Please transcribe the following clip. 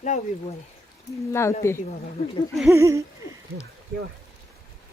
लाव बी बुवा. लावते. बाबा म्हटलं. ठेवा.